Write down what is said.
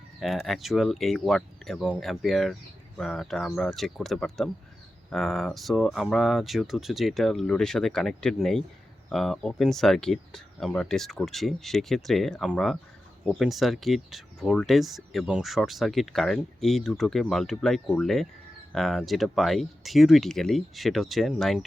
Actual এই watt এবং অ্যাম্পিয়ারটা আমরা চেক করতে পারতাম। সো আমরা যেহেতু হচ্ছে যে এটা লোডের সাথে কানেক্টেড নেই, ওপেন সার্কিট আমরা টেস্ট করছি, সেক্ষেত্রে আমরা open circuit voltage এবং short circuit current এই দুটোকে মাল্টিপ্লাই করলে যেটা পাই থিওরিটিক্যালি সেটা হচ্ছে 90।